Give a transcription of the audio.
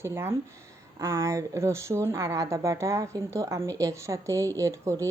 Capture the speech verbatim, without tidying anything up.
ছিলাম। আর রসুন আর আদা বাটা কিন্তু আমি একসাথেই এড করি।